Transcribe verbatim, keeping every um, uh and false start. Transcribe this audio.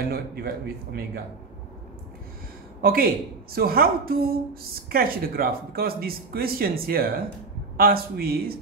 Naught divided with omega. Okay, so how to sketch the graph? Because these questions here ask we.